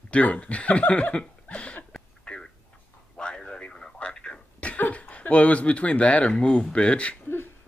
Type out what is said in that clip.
Dude. Dude, why is that even a question? Well, it was between that or move, bitch.